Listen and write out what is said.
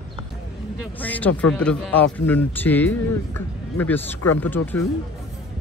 Stop for a bit of afternoon tea, maybe a scrumpet or two.